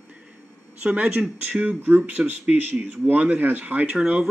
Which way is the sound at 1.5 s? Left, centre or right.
Right.